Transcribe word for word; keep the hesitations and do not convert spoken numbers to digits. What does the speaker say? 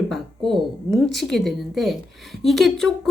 받고 뭉치게 되는데 이게 조금.